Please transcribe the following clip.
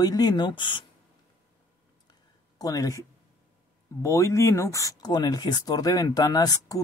Void Linux con el gestor de ventanas